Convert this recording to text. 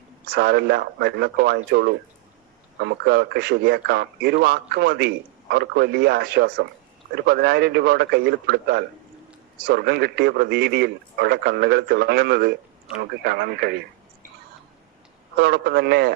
സാരല്ല, മരുന്നൊക്കെ വാങ്ങിച്ചോളൂ, നമുക്ക് അതൊക്കെ ശരിയാക്കാം, ഈ ഒരു വാക്ക് മതി അവർക്ക് വലിയ ആശ്വാസം. ഒരു 10,000 രൂപ അവരുടെ കയ്യിൽ കൊടുത്താൽ സ്വർഗം കിട്ടിയ പ്രതീതിയിൽ അവരുടെ കണ്ണുകൾ തിളങ്ങുന്നത് നമുക്ക് കാണാൻ കഴിയും. അതോടൊപ്പം തന്നെ.